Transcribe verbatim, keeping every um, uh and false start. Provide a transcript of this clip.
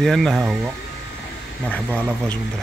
ديالنا ها هو. مرحبا lavage ولد.